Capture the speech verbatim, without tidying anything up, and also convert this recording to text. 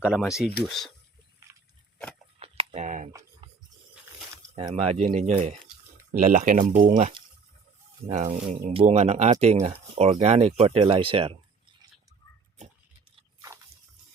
Calamansi juice. Yan. Yan, imagine niyo eh. Lalaki ng bunga. Ng bunga ng ating organic fertilizer.